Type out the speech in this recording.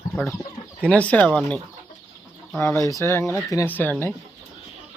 పడు తినేస్తాయి అవన్నీ. ఆడ విసిరేయంగానే తినేస్తాయండి.